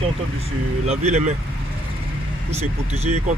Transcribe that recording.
En train de se laver les mains pour se protéger contre.